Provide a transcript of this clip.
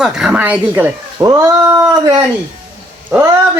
ঘামাই দিল কেলে। ও বেয়ানি, ও।